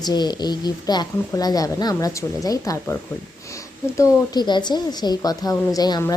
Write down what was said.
যে এই গিফটটা এখন খোলা যাবে না, আমরা চলে যাই তারপর খুলব। তো ঠিক আছে, সেই কথা অনুযায়ী আমরা।